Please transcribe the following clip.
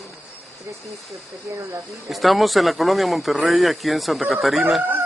Tres niños que perdieron la vida. Estamos en la colonia Monterrey, aquí en Santa Catarina.